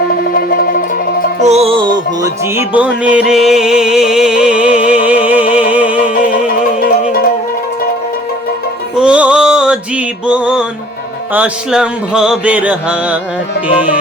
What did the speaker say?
ও জীবনে রে, ও জীবন, আসলাম ভবের হাটে।